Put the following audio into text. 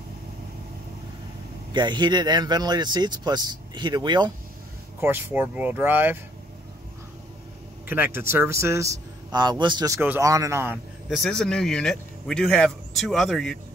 Got heated and ventilated seats plus heated wheel. Of course, four-wheel drive. Connected services. List just goes on and on. This is a new unit. We do have two other